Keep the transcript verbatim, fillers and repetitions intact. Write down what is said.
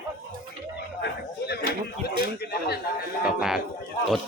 ก็ฝากกด